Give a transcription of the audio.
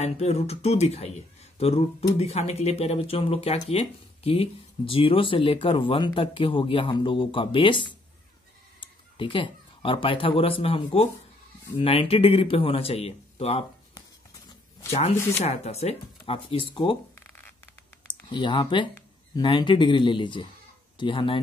Line पे √2 दिखाइए। तो √2 दिखाने के लिए प्यारे बच्चों हम लोग क्या किए कि 0 से लेकर 1 तक के हो गया हम लोगों का बेस, ठीक है। और पाइथागोरस में हमको 90 डिग्री पे होना चाहिए, तो आप चांद की सहायता से आप इसको यहाँ पे 90 डिग्री ले लीजिए। तो यहाँ